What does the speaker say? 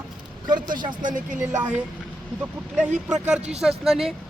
खर्च शासनाने केलेला आहे. इथं कुठल्याही प्रकारची शासनाने.